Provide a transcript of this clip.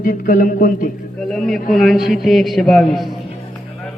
कलम कोणते? कलम 79 ते 122.